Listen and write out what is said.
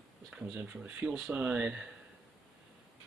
This comes in from the fuel side.